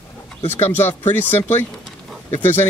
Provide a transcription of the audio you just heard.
This comes off pretty simply. If there's any